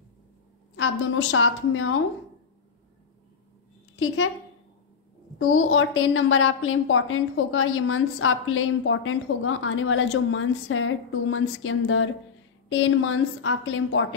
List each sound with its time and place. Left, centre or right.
0.7 s a woman's voice: left
5.4 s a woman's voice: left